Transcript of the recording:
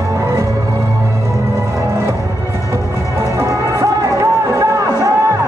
再更大声！